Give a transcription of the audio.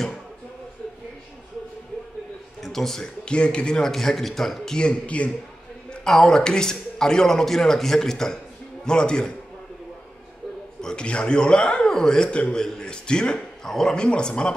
Entonces, ¿quién es que tiene la quija de cristal? ¿Quién? ¿Quién? Ahora, Chris Arreola no tiene la quija de cristal. No la tiene. Pues Chris Arreola, el Steven, ahora mismo, la semana